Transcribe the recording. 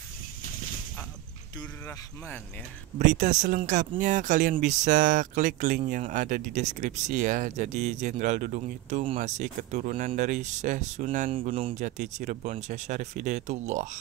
Abdurrahman ya. Berita selengkapnya kalian bisa klik link yang ada di deskripsi ya. Jadi Jenderal Dudung itu masih keturunan dari Syekh Sunan Gunung Jati Cirebon, Syekh Syarif Hidayatullah.